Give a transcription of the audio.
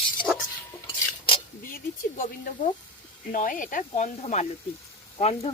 দিয়ে দিচ্ছি গোবিন্দভোগ নয়, এটা গন্ধমালতী। গন্ধ।